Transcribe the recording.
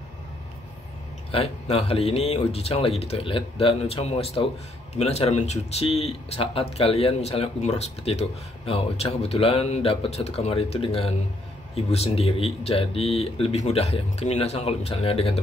Hai, nah hari ini Oji-chan lagi di toilet dan Oji-chan mau ngasih tahu gimana cara mencuci saat kalian misalnya umroh seperti itu. Nah, Oji-chan kebetulan dapat satu kamar itu dengan ibu sendiri, jadi lebih mudah ya. Mungkin minasang kalau misalnya dengan